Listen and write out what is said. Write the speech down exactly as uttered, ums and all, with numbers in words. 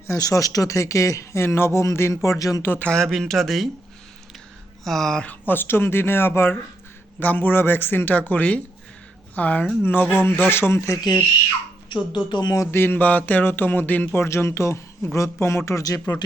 ষষ্ঠ থেকে নবম দিন পর্যন্ত থায়াবিনটা দেই, আর অষ্টম দিনে আবার গামবোরো ভ্যাকসিনটা করি। আর নবম দশম থেকে চোদ্দোতম দিন বা তেরোতম দিন পর্যন্ত গ্রোথ প্রমোটর যে প্রোটিন।